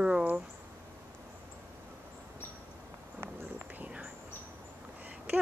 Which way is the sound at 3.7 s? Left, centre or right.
Right.